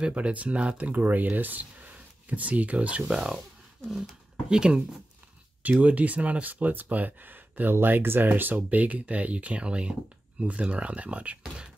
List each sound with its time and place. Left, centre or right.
0.0 s speech: right
4.5 s speech: centre